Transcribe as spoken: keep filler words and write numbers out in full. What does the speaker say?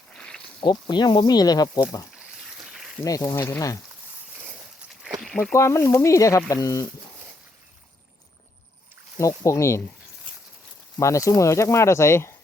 กบยังบ่มีเลยครับกบอ่ะ อยู่ในทงไห้ทงหน้า เมื่อก่อนมันบ่มีเลยครับมัน นกพวกนี้ บานในซุมือจักมาได้ไส